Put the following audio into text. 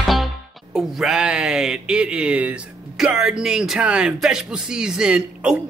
All right, it is gardening time, vegetable season. Oh